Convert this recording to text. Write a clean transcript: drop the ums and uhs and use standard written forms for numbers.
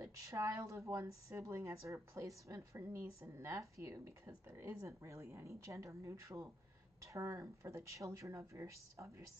The child of one sibling as a replacement for niece and nephew, because there isn't really any gender neutral term for the children of your.